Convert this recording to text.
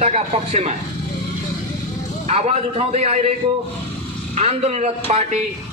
पक्षमा आवाज उठाउँदै आइरहेको आन्दोलनरत पार्टी।